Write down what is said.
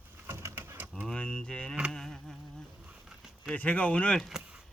언제나. 네, 제가 오늘